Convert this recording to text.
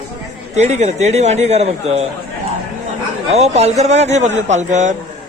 तेडी करा, तेडी वांडी करा फक्त. अहो, पालकर बघा कसे बसले पालकर.